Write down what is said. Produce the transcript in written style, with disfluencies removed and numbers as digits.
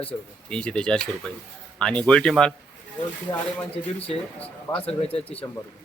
400 रुपये. 300 ते 400 रुपये. आणि गोल्टी माल? गोल्टी आर्यमानचे 150, 62 रुपयाचे 100 रुपये.